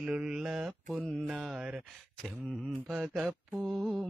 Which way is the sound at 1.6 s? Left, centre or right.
Right.